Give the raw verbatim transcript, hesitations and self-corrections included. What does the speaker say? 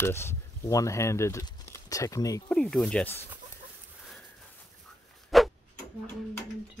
This one-handed technique. What are you doing, Jess? That one, one, two.